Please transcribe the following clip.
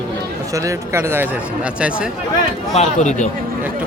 আসলে একটু কাটে জায়গায় চাইছেন, আর চাইছে পার করে দাও। একটু।